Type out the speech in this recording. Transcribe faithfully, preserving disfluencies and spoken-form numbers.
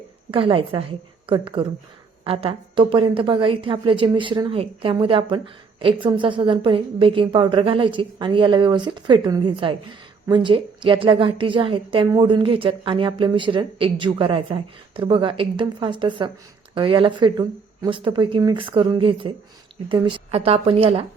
घालायचं आहे कट करून. आता तोपर्यंत बघा, इथे आपलं जे मिश्रण आहे त्यामध्ये आपण एक चमचा साधारणपणे बेकिंग पावडर घालायची आणि याला व्यवस्थित फेटून घ्यायचं आहे. म्हणजे यातल्या गाठी ज्या आहेत त्या मोडून घ्यायच्यात आणि आपलं मिश्रण एकजीव करायचं आहे. तर बघा, एकदम फास्ट असं याला फेटून मस्तपैकी मिक्स करून घ्यायचं आहे इथे मिश्रण. आता आपण याला.